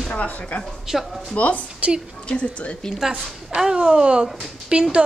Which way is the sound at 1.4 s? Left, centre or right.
Left.